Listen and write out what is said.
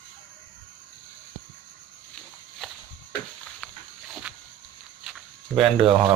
Ven đường hoặc.